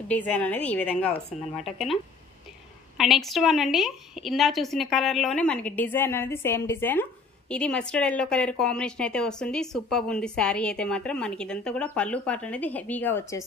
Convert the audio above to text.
Design అనేది ఈ విధంగా వస్తుంది అనమాట. ఓకేనా. And next one అండి, ఇందా చూసిన కలర్లోనే మనకి డిజైన్ అనేది సేమ్ డిజైన్. ఇది mustard yellow colour combination అయితే వస్తుంది. సూపర్ ఉంది శారీ అయితే మాత్రం. మనకి ఇదంతా కూడా పళ్ళు పాట అనేది హెవీగా వచ్చేస్తుంది.